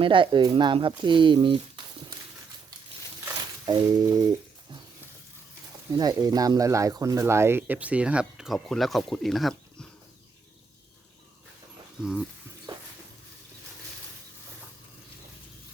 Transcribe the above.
ไม่ได้เอ่ยนามครับที่มี ไอ ไม่ได้เอ่ยนามหลาย ๆ คนหลายๆ FC นะครับ ขอบคุณและขอบคุณอีกนะครับ